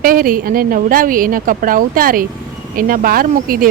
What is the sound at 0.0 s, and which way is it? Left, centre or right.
Speech, right.